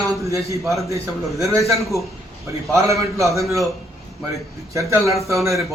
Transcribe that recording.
చేసి భారతదేశంలో రిజర్వేషన్కు మరి పార్లమెంట్లో, అసెంబ్లీలో మరి చర్చలు నడుస్తూ ఉన్నాయి.